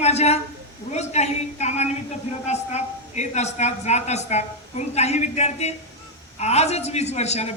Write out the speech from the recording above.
माझ्या रोज काही कामानिमित्त फिरत असतात, येत असतात, जात असतात, पण काही विद्यार्थी आजच 20 वर्षानं.